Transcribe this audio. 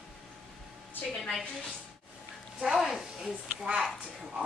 Chicken makers. Tell him he's got to come.